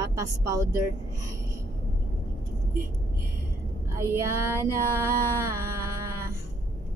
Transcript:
Gatas powder. Ayan na.